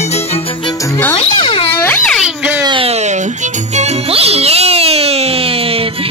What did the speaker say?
Hola, hola, Ingo. Muy bien.